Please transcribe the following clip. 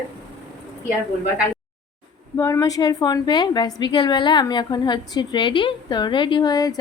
কি আর বলবো। বরমশাইয়ের ফোন পেয়ে ব্যাস বিকেলবেলা আমি এখন হচ্ছি রেডি। তো রেডি হয়ে।